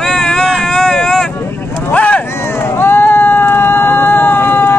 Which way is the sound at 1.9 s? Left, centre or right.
Centre.